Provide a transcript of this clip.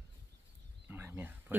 Madre mía.